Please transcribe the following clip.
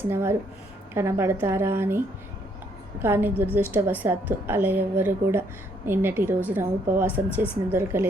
వారు కనబడతారా అని. కానీ దురదృష్టవశాత్తు అలా ఎవ్వరు కూడా నిన్నటి రోజున ఉపవాసం చేసిన దొరకలేదు.